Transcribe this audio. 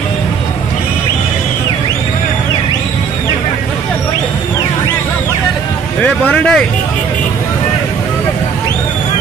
ఏ పోనండి.